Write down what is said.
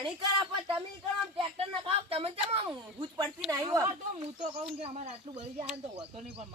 નહીં કરા, પણ તમે કરો આમ ટ્રેક્ટર નખાવો, તમે ચમ આમ હુજ પડતી નહીં હોય? અમાર તો હું તો કહું કે અમારે આટલું ભરી જાય ને તો હોતો નહીં, પણ.